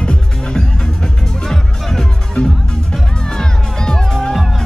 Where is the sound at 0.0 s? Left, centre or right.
Left.